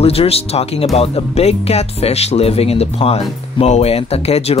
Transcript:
Villagers talking about a big catfish living in the pond. Moe and Takejiro